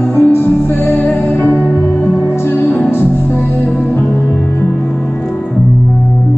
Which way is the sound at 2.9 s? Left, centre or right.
Left.